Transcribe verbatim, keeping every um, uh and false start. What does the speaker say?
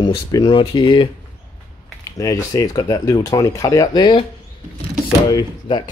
Normal spin rod here. Now as you see, it's got that little tiny cutout there. So that